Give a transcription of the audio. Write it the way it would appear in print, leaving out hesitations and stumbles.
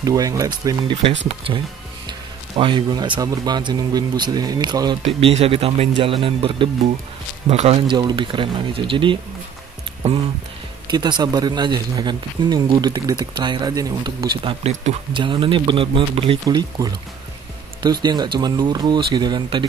2 yang live streaming di Facebook coy. Wah, gue nggak sabar banget sih nungguin Bussid ini. Ini kalau bisa ditambahin jalanan berdebu bakalan jauh lebih keren lagi coy. Jadi kita sabarin aja ya kan. Kita nunggu detik-detik terakhir aja nih untuk Bussid update tuh. Jalanannya benar-benar berliku-liku loh. Terus dia nggak cuma lurus gitu kan. Tadi